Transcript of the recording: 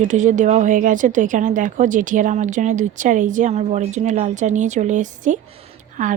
টুজো দেওয়া হয়ে গেছে। তো এখানে দেখো জেঠিয়ার আমার জন্য দুধ চা, আর এই যে আমার বরের জন্য লাল চা নিয়ে চলে এসেছি। আর।